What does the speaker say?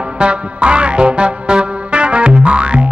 (no speech)